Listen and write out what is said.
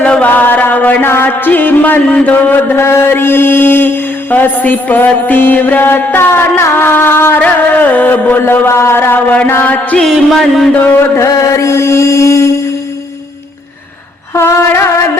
बोलवा रावणाची मंदोदरी. असी पतिव्रता नार, बोलवा रावणाची मंदोदरी. हळद.